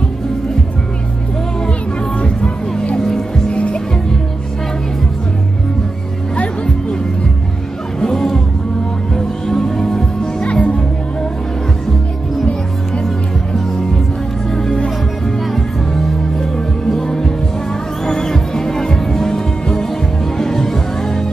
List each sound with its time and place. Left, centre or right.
2.1 s music: left
3.0 s music: centre
3.4 s music: left
6.3 s music: left
8.0 s music: centre; by 10.8 s left
14.5 s music: centre
15.9 s music: centre